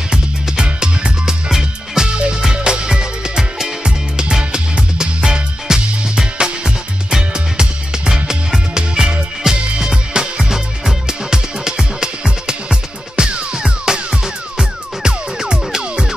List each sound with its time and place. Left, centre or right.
0.1 s music: centre